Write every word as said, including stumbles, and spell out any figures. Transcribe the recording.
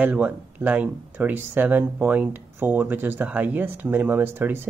L one line thirty-seven point four, which is the highest, minimum is thirty-six.